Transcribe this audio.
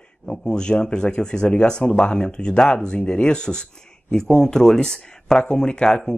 Então, com os jumpers aqui eu fiz a ligação do barramento de dados, endereços e controles para comunicar com o